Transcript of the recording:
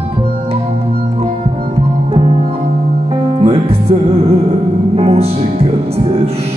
Nek te muzika tješi.